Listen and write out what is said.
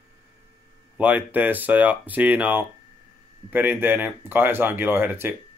Laitteessa ja siinä on perinteinen 200 kHz.